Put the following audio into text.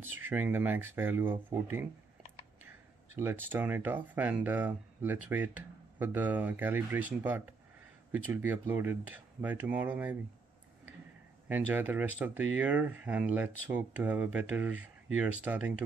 It's showing the max value of 14. So let's turn it off and let's wait for the calibration part, which will be uploaded by tomorrow maybe. Enjoy the rest of the year and let's hope to have a better year starting tomorrow.